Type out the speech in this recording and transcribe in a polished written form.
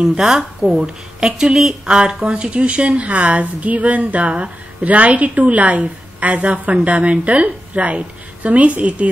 In the court. Actually, our constitution has given the right to life as a fundamental right. So means it is.